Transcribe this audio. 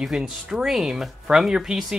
You can stream from your PC.